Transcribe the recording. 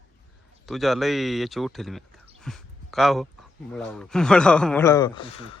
तुझ्या लई याची उठेल मी आता. का हो? मुळावर. मुळाव मुळाव.